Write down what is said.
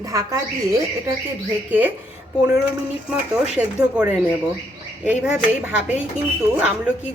ঢাকা দিয়ে এটাকে ঢেকে 15 মিনিট মতো সেদ্ধ করে নেব। এইভাবেই ভাপেই কিন্তু আমলকি।